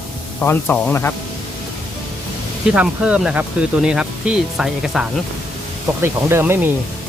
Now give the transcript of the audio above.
ตอน 2 นะครับ ที่ทำเพิ่มนะครับ คือตัวนี้ครับที่ใส่เอกสาร ปกติของเดิมไม่มี